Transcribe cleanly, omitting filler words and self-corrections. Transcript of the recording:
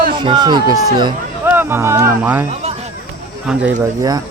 শেষ হয়ে গেছে নামাজ, এখন যাইবা গিয়া।